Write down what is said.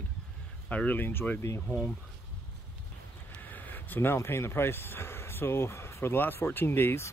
I really enjoyed being home. So now I'm paying the price. So for the last 14 days,